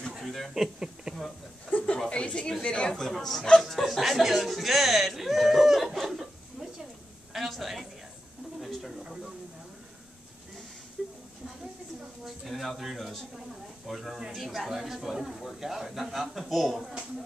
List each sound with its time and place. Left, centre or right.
0.2 s a man's voice: centre
1.1 s speech: centre
1.7 s speech: left
2.0 s speech: left
2.9 s a man's voice: centre
5.9 s chicken: centre
7.3 s a sound: centre
11.0 s a sound: centre
12.3 s a man's voice: centre